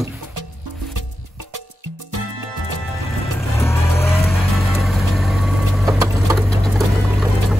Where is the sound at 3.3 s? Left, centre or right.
Centre.